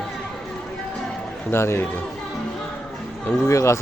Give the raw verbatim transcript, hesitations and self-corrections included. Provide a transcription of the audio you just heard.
그날의 일은. 영국에 가서.